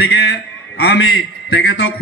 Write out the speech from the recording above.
গতিকে আমি তেখেতক।